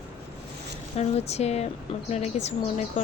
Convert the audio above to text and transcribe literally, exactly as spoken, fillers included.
আর হচ্ছে আপনারা কিছু মনে করেন।